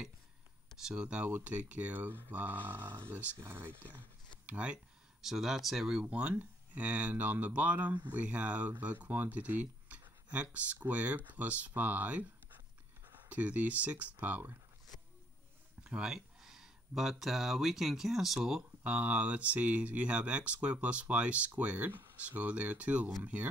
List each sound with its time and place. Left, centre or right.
0.8 s speech: centre; by 4.0 s right
4.5 s speech: centre
5.2 s speech: centre; by 14.5 s right
15.8 s speech: centre